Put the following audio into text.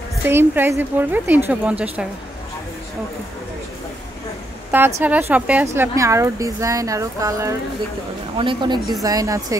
Same প্রাইসে পড়বে 350 টাকা। ওকে, তাছাড়া শপে আসলে আপনি আরও ডিজাইন, আরও কালার দেখতে পাবেন। অনেক অনেক ডিজাইন আছে।